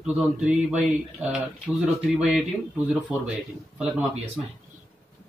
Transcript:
203/203/18, 204/18 Falaknuma PS में है।